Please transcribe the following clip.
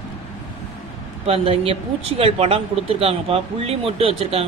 இப்போ அந்த இங்கே பூச்சிகள் படம் கொடுத்துருக்காங்கப்பா, புள்ளி மட்டும் வச்சுருக்காங்க.